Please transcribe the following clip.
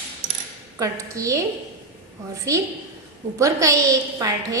Cut किए और फिर ऊपर का ये एक पार्ट है।